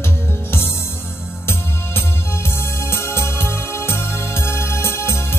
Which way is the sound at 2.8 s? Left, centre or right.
Left.